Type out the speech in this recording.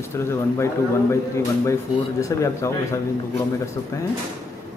इस तरह से 1/2, 1/3, 1/4 जैसा भी आप चाहो वैसा भी इन टुकड़ों में कर सकते हैं।